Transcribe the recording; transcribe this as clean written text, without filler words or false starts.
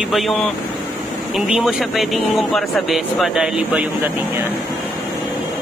Iba yung, hindi mo siya pwedeng ikumpara sa Vespa dahil iba yung dating niya.